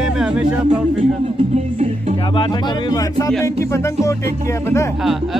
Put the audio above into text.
मैं हमेशा proud feel करता हूँ। क्या बात है कबीर भाई। साहब ने इनकी पतंग को टेक किया है, पता है? हाँ।